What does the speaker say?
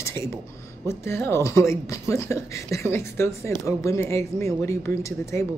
Table? What the hell? Like, that makes no sense. Or women ask men, what do you bring to the table?